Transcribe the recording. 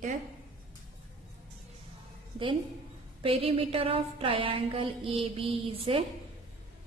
Then perimeter of triangle AB is a